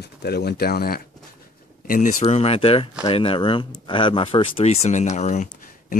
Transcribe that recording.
that it went down at. In this room right there, right in that room. I had my first threesome in that room. And